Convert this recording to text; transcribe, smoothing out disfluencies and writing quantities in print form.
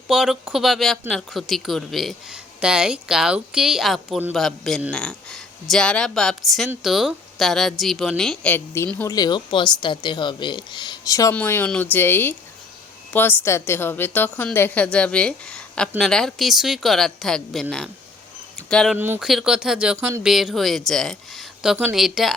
পরোক্ষভাবে আপনার ক্ষতি করবে। তাই কাউকেই আপন ভাববেন না। যারা ভাবছেন তো তারা জীবনে একদিন হলেও পস্তাতে হবে, সময় অনুযায়ী পস্তাতে হবে। তখন দেখা যাবে আপনার আর কিছুই করার থাকবে না। কারণ মুখের কথা যখন বের হয়ে যায় তখন এটা।